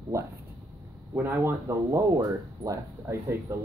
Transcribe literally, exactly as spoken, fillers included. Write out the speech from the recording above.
left. When I want the lower left, I take the